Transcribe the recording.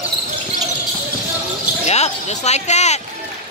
Yep, just like that.